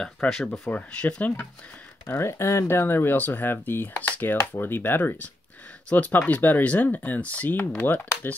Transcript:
Pressure before shifting. All right, and down there we also have the scale for the batteries. So let's pop these batteries in and see what this